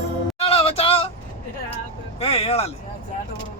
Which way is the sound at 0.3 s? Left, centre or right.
Left.